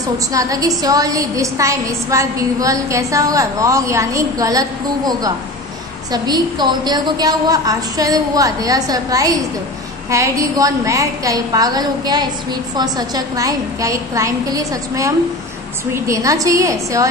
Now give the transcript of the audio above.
सोचना था कि surely this time, इस बार बीरबल कैसा होगा, रॉन्ग यानी गलत प्रूव होगा। सभी कोर्टियर को क्या हुआ, आश्चर्य हुआ। They are surprised. Had he gone mad, क्या ये पागल हो गया है? Sweet for such a crime, क्या ये क्राइम के लिए सच में हम स्वीट देना चाहिए?